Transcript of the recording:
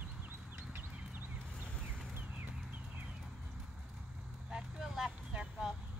Back to a left circle.